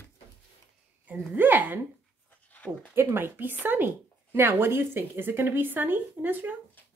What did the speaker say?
And then, oh, it might be sunny. Now, what do you think? Is it going to be sunny in Israel?